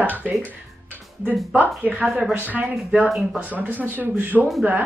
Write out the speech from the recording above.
Dacht ik, dit bakje gaat er waarschijnlijk wel in passen. Want het is natuurlijk zonde.